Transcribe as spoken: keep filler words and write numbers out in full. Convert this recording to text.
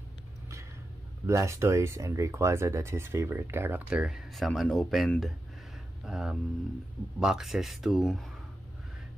Blastoise and Rayquaza, that's his favorite character. Some unopened um, boxes too.